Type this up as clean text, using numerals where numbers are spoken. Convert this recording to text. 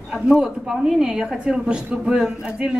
Одно дополнение. Я хотела бы, чтобы отдельно.